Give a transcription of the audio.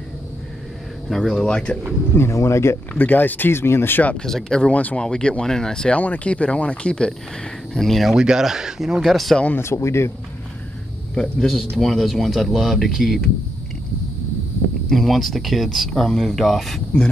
And I really liked it. You know, when I get, the guys tease me in the shop because every once in a while we get one in and I say, I want to keep it, I want to keep it. And you know, we gotta sell them. That's what we do. But this is one of those ones I'd love to keep. And once the kids are moved off, then